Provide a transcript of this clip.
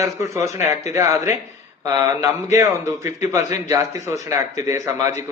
ಶೋಷಣೆ ಆಗ್ತಿದೆ, ಆದ್ರೆ ನಮ್ಗೆ ಒಂದು 50% ಜಾಸ್ತಿ ಶೋಷಣೆ ಆಗ್ತಿದೆ ಸಾಮಾಜಿಕ.